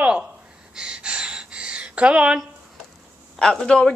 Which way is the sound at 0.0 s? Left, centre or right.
Centre.